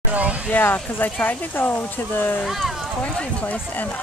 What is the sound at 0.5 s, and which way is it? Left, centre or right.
Speech, left.